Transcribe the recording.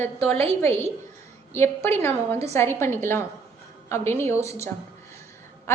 தொலைவை எப்படி நம்ம வந்து சரி பண்ணிக்கலாம் அப்படின்னு யோசிச்சாங்க.